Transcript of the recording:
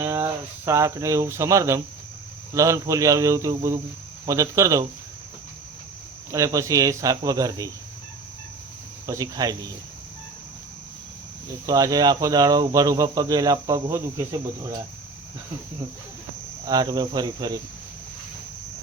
શાક ને એવું સમાર દઉં, લહણ ફોલી આલું, એવું તેવું બધું મદદ કરી દઉં. એટલે પછી એ શાક વઘાર દઈએ, પછી ખાઈ લઈએ. એક તો આજે આખો દાડો ઊભા ઊભા પગે, એટલે આ પગ હો દુખે છે બધોડા આઠ બે ફરી ફરી.